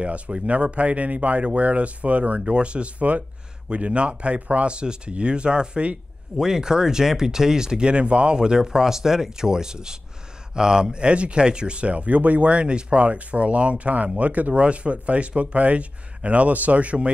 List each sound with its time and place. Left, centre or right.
0.0 s speech: right
2.4 s speech: right
6.3 s speech: centre
8.4 s speech: centre; by 14.5 s right
14.5 s speech: right